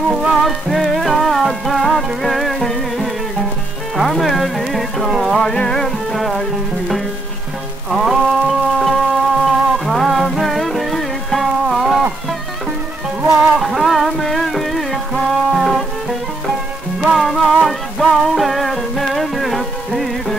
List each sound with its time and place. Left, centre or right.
0.1 s music: centre
0.4 s music: centre
5.6 s music: centre
7.9 s music: centre
11.6 s a sound: centre
13.2 s music: right
13.6 s music: centre
17.2 s music: centre